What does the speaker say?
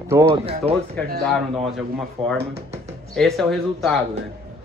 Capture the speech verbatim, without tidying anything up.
Todos, todos que ajudaram nós de alguma forma. Esse é o resultado, né?